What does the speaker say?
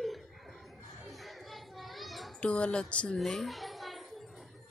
12 వచ్చింది.